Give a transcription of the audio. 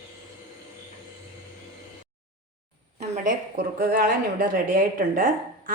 നമ്മുടെ കുറുക്കുകാളൻ ഇവിടെ റെഡിയായിട്ടുണ്ട്.